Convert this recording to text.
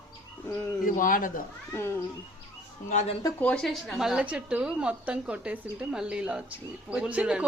ఇది వాడదు. ఇంకా అదంతా కోసేసిన. మల్లె చెట్టు మొత్తం కొట్టేసింటే మళ్ళీ ఇలా వచ్చింది. పువ్వులు. వచ్చింది.